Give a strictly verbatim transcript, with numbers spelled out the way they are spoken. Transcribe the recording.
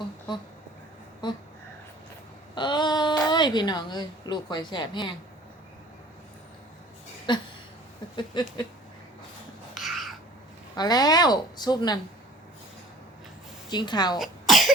โอ้โอ้เอ้ย พี่น้องเอ้ย ลูกข่อยแสบแห้ง เอาแล้วซุปนั่น กินข้าว